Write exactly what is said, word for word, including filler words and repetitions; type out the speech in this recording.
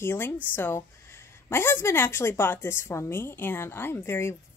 Healing. So my husband actually bought this for me, and I'm very,